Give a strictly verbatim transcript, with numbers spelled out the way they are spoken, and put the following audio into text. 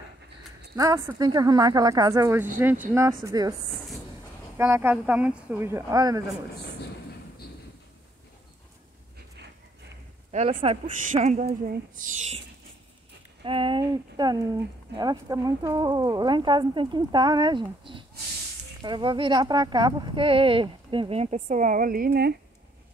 Nossa, tem que arrumar aquela casa hoje, gente. Nossa, Deus. Aquela casa tá muito suja. Olha, meus amores. Ela sai puxando a gente. Eita, ela fica muito... Lá em casa não tem quintal, né, gente? Eu vou virar pra cá porque tem vem o pessoal ali, né?